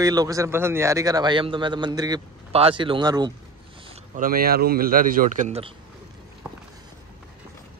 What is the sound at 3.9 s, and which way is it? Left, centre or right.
Speech, right.